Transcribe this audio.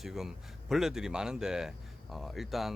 지금 벌레들이 많은데 일단.